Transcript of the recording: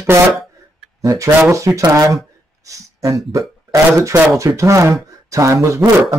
spot, and it travels through time, but as it traveled through time, time was warped.